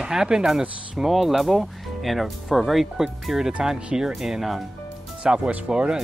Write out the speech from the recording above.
It happened on a small level and for a very quick period of time here in Southwest Florida.